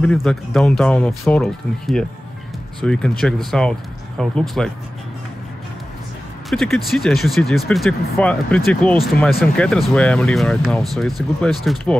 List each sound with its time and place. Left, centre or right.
0.0 s speech: centre
6.5 s speech: centre